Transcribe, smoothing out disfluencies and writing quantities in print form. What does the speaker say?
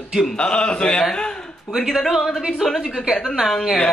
Diem. Langsung ya. Kan? Bukan kita doang, tapi di sana juga kayak tenang ya.